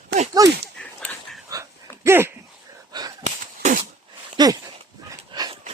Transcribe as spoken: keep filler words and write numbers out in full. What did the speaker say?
Ay, Noy! Ge! Ge!